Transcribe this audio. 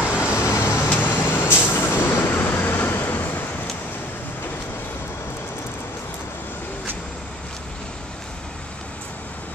(no speech)